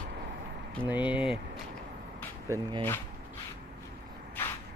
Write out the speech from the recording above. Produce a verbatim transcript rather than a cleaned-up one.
นี่ เป็นไง